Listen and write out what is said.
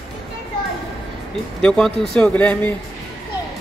32. E deu quanto no seu, Guilherme?